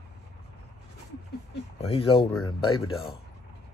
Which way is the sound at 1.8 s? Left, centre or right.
Centre.